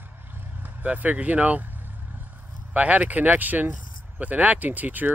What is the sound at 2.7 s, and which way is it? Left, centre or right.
Speech, right.